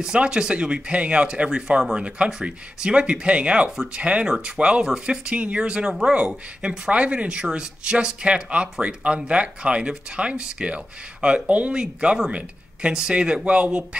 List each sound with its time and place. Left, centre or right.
0.0 s speech: centre